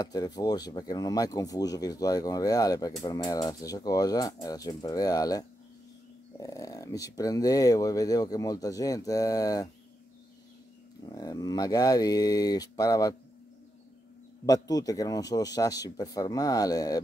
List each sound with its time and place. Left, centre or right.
0.0 s speech: centre
6.4 s speech: centre
11.1 s speech: centre
14.4 s speech: centre